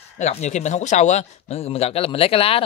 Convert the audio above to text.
Nó gặp nhiều khi mình không có sâu á, mình gặp cái là mình lấy cái lá đó.